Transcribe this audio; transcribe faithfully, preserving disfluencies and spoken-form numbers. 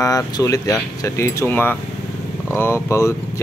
Sulit ya. Jadi cuma oh, baut.